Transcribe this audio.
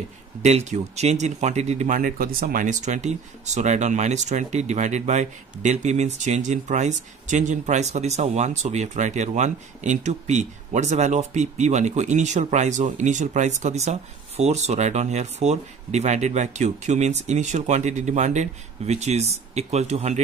Del Q, change in quantity demanded कति छ? Minus 20. So write down minus 20 divided by del P means change in price. Change in price कति छ? 1. So we have to write here 1 into P. What is the value of P? P भनेको initial price हो। Initial price कति छ? 4. So write down here 4 divided by Q. Q means initial quantity demanded, which is equal to 100.